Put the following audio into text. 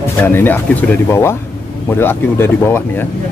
Dan ini aki sudah di bawah, model aki udah di bawah nih ya.